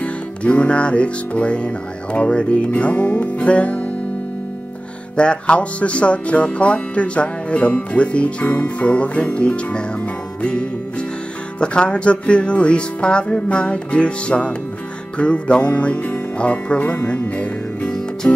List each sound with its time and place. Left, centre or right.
0.0 s music: left
5.1 s music: centre
11.6 s speech: centre
15.1 s music: centre
17.8 s music: centre